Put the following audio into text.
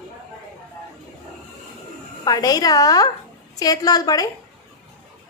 పడేరా చేతిలో అది పడే.